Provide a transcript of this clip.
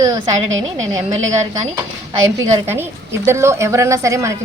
సాటర్డేని నేను ఎమ్మెల్యే గారు కానీ ఎంపీ గారు కానీ ఇద్దరిలో ఎవరన్నా సరే మనకి.